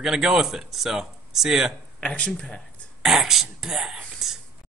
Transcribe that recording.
We're gonna go with it. So, see ya. Action-packed. Action-packed.